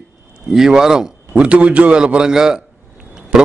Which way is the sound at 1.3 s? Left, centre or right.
Right.